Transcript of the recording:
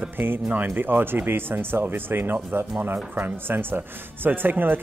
The P9, the RGB sensor, obviously not the monochrome sensor. So taking a look